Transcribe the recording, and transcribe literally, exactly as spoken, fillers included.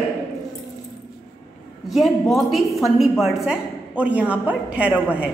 यह बहुत ही funny birds है और यहाँ पर ठहरा हुआ है।